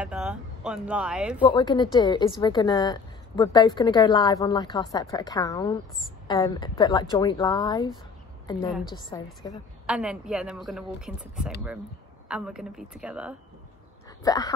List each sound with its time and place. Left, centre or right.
0.0 s a sound: centre
1.4 s a woman's voice: centre
9.8 s speech: centre
14.2 s a woman's voice: centre